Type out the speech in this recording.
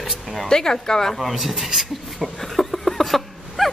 Tegelikult ka või? Paneme siia teisele poole.